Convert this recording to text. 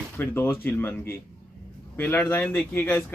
फिरदौस चिलमन की। पहला डिज़ाइन देखिएगा इसका।